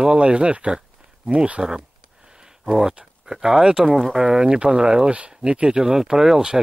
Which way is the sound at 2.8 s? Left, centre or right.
Centre.